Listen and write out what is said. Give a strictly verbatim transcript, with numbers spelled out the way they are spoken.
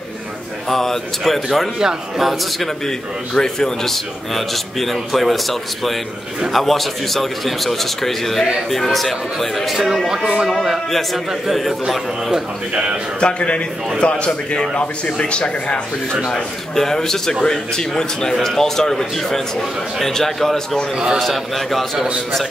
Uh, to play at the Garden? Yeah. Uh, it's just going to be a great feeling, just uh, just being able to play where the Celtics play. And I watched a few Celtics games, so it's just crazy to be able to see them play there. So. Sit in the locker room and all that. Yeah, sit in the, yeah, the locker room. Duncan, any thoughts on the game? Obviously a big second half for you tonight. Yeah, it was just a great team win tonight. It was all started with defense, and Jack got us going in the first half, and then got us going in the second.